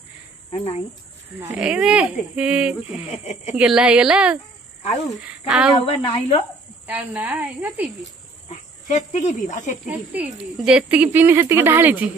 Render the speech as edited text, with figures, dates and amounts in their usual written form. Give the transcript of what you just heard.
ନାଇଁ। ଏଇରେ ଗେଲା ହେଇଗଲା। ଆଉ ଆଉ ନାଇଁ ଲୋ। ସେତିକି। ସେତିକି ପିଇବା, ସେତିକି। ଯେତିକି ପିଇନି ସେତିକି ଢାଳିଛି।